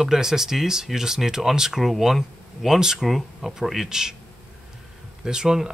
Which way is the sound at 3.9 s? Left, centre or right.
Centre.